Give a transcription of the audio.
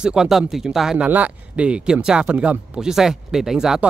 Sự quan tâm thì chúng ta hãy nán lại để kiểm tra phần gầm của chiếc xe để đánh giá toàn.